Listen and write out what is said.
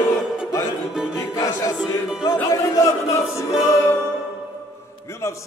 Mas mundo de cachaceiro não tem dono não, senhor.